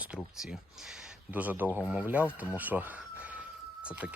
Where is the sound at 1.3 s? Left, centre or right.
Right.